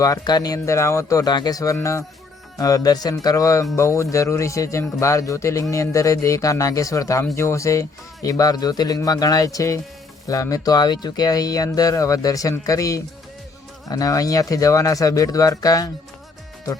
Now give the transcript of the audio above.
દ્વારકાની અંદર આવો તો નાગેશ્વરના દર્શન કરવા બહુ જ જરૂરી છે. જેમ કે 12 જ્યોતિર્લિંગની અંદર જ એક આ નાગેશ્વર ધામ જેવો છે, એ 12 જ્યોતિર્લિંગમાં ગણાય છે. એટલે અમે તો આવી ચૂક્યા છીએ અંદર, હવે દર્શન કરી અને અહીંયાથી જવાના છે બેટ દ્વારકા. તો.